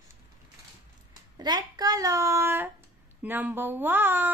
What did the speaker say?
Red color. Number 1.